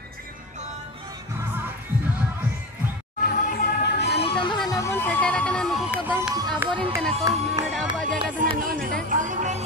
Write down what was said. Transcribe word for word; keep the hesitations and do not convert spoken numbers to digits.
ᱱᱤᱛᱚᱝ ᱫᱚ ᱦᱟᱸᱜ ᱱᱚᱜᱼᱚᱭ ᱵᱚᱱ ᱥᱮᱴᱮᱨ ᱟᱠᱟᱱᱟ᱾ ᱱᱩᱠᱩ ᱠᱚᱫᱚ ᱟᱵᱚᱨᱮᱱ ᱠᱟᱱᱟ ᱠᱚ᱾ ᱱᱚᱰᱮ ᱟᱵᱚᱣᱟᱜ ᱡᱟᱭᱜᱟ ᱫᱚ ᱱᱟᱦᱟᱜ ᱱᱚᱜᱼᱚᱭ ᱱᱚᱰᱮ।